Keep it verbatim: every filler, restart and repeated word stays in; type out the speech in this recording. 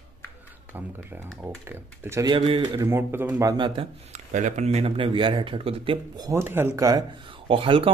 काम कर रहा है। ओके, तो चलिए अभी रिमोट पर तो अपन बाद में आते हैं, पहले अपन मेन अपने we are headset को देखते हैं। बहुत ही हल्का है और हल्का।